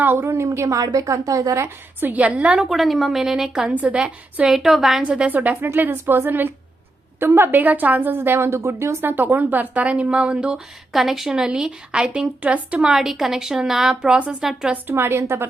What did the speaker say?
ಅವರು ನಿಮಗೆ ಮಾಡ್ಬೇಕಂತ ಇದ್ದಾರೆ. ಸೊ ಎಲ್ಲಾನು ಕೂಡ ನಿಮ್ಮ ಮೇಲೇನೆ ಕನ್ಸಿದೆ. So eight of wands ಇದೆ. So definitely this person will ತುಂಬಾ ಬೇಗ ಚಾನ್ಸಸ್ ಇದೆ, ಒಂದು ಗುಡ್ ನ್ಯೂಸ್ ನ ತಗೊಂಡ್ ಬರ್ತಾರೆ ನಿಮ್ಮ ಒಂದು ಕನೆಕ್ಷನ್ ಅಲ್ಲಿ. I think trust ಮಾಡಿ, ಕನೆಕ್ಷನ್ ನ, ಪ್ರಾಸೆಸ್ ನ ಟ್ರಸ್ಟ್ ಮಾಡಿ ಅಂತ.